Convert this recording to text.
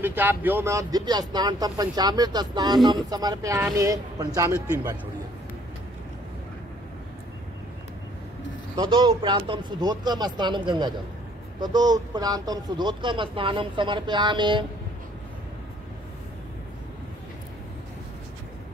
दिव्य स्नान पंचामृत स्नानम समर्पयामि। पंचामृत 3 बार छोड़िए। तदोपरांतम सुधोत्कम स्नानम गंगा जल। तदोपरांतम सुधोत्कम स्नानम समर्पयामि।